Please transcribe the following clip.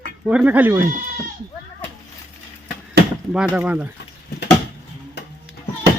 वरनं खाली वय. बांधा बांधा.